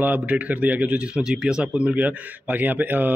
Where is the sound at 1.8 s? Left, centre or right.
Right.